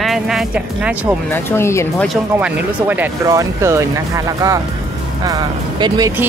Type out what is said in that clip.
น่าจะน่าชมนะช่วงเย็นเพราะช่วงกลางวันนี้รู้สึกว่าแดดร้อนเกินนะคะ แล้วก็ เป็นเวที